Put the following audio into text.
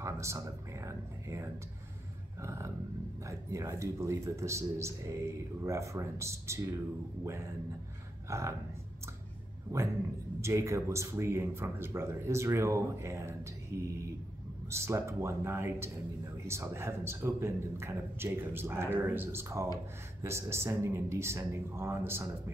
On the Son of Man. And I do believe that this is a reference to when Jacob was fleeing from his brother Israel, and he slept one night, and he saw the heavens opened and kind of Jacob's ladder, as it's called, this ascending and descending on the Son of Man.